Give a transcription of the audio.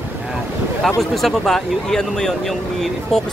Yan. Tapos doon sa baba, i-ano mo yon, yung i-focus.